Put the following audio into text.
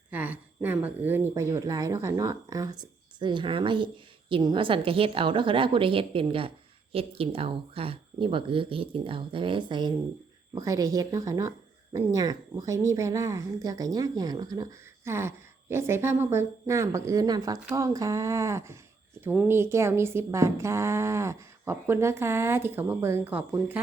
ค่ะ น้ำบักอือนี่ประโยชน์หลายเนาะค่ะเนาะ เอาซื้อหามากิน ว่าซั่นก็เฮ็ดเอาเด้อค่ะเด้อ ผู้ใดเฮ็ดเป็นก็เฮ็ดกินเอาค่ะ มีบักอือก็เฮ็ดกินเอา แต่ว่าใส่บ่ค่อยได้เฮ็ดเนาะค่ะเนาะ มันยาก บ่ค่อยมีเวลา ลางเทื่อก็ยากยากเนาะค่ะเนาะ ค่ะ ยายใสพามาเบิ่งน้ำบักอือ น้ำฟักทองค่ะ ถุงนี้แก้วนี้ 10 บาทค่ะ ขอบคุณนะคะ ที่เข้ามาเบิ่ง ขอบคุณค่ะ